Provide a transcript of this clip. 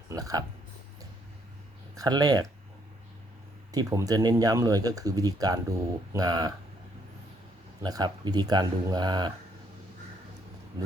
นะครับ ขั้นแรก ที่ผมจะเน้นย้ำเลยก็คือวิธีการดูงา นะครับ วิธีการดูงา